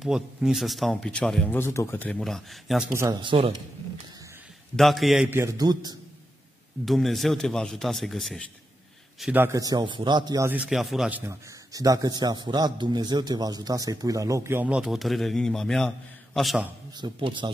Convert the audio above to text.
Pot nici să stau în picioare, am văzut-o că tremura. I-am spus așa: soră, dacă i-ai pierdut, Dumnezeu te va ajuta să-i găsești. Și dacă ți-au furat, i-a zis că i-a furat cineva. Și dacă ți-a furat, Dumnezeu te va ajuta să-i pui la loc. Eu am luat o hotărâre în inima mea, așa, să pot să